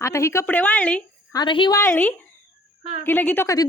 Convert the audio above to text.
आता ही कपडे वाळली, आता ही वाळली की लगेच तो कधी.